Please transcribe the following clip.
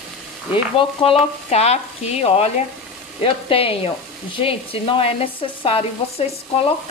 E vou colocar aqui, olha, eu tenho, gente, não é necessário vocês colocar.